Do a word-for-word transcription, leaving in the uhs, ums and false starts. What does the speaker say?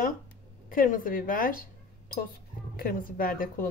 Kırmızı biber, toz kırmızı biber de kullanabilirsiniz.